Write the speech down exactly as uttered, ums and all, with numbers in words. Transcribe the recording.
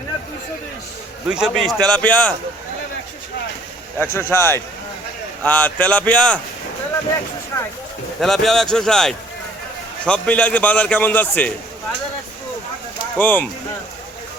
দুইশো বিশ। তেলাপিয়া একশো ষাট। আর তেলাপিয়া? তেলাপিয়াও একশো ষাট। সব মিলে আজকে বাজার কেমন যাচ্ছে? কম।